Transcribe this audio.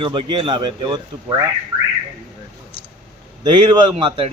ಬಗ್ಗೆ ನಾವು ಯಾವತ್ತೂ ಕೂಡ ಧೈರ್ಯವಾಗಿ ಮಾತಾಡಿ.